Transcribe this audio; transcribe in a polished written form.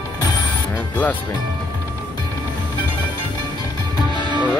And last spin. All